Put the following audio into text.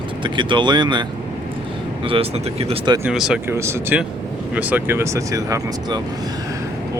Тут такі долини. Зараз на такій достатньо високій висоті. Високій висоті, гарно сказав.